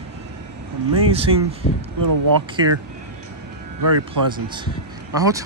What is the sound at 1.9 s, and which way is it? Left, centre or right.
Speech, right.